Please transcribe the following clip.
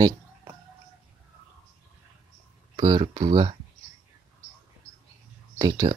Berbuah tidak.